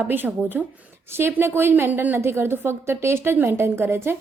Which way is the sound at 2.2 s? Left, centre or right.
Right.